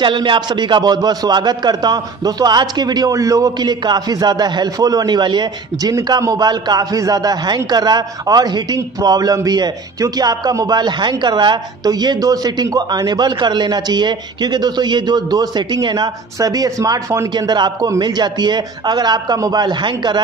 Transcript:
Channel में आप सभी का बहुत बहुत स्वागत करता हूं। दोस्तों आज की वीडियो उन लोगों के लिए काफ़ी ज़्यादा हेल्पफुल होने वाली है जिनका मोबाइल काफ़ी ज़्यादा हैंग कर रहा है और हीटिंग प्रॉब्लम भी है। क्योंकि आपका मोबाइल हैंग कर रहा है तो ये दो सेटिंग को अनेबल कर लेना चाहिए, क्योंकि दोस्तों ये जो दो सेटिंग है ना सभी स्मार्टफोन के अंदर आपको मिल जाती है। अगर आपका मोबाइल हैंग कर रहा है।